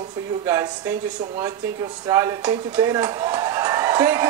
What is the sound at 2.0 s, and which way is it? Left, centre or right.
A man's voice, centre.